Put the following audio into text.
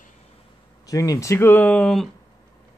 주영님, 지금.